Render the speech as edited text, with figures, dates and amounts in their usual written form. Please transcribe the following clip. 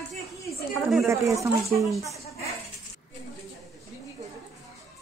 মুই কাটি আছং বিনস।